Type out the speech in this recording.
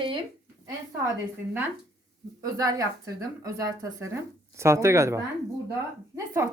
En sadesinden özel yaptırdım. Özel tasarım. O Sahte galiba. yüzden burada ne sahte?